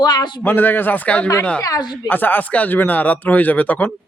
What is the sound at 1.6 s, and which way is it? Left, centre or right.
Speech, left.